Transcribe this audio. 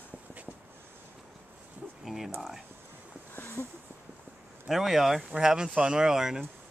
You need an eye. There we are. We're having fun. We're learning.